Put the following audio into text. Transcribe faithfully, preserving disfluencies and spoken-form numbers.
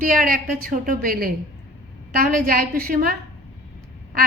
আর একটা ছোট বেলে। তাহলে যাই পিসিমা।